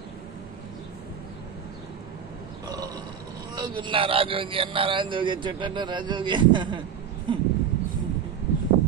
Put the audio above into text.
नाराज हो गया, नाराज हो गया, छोटा नाराज हो गया।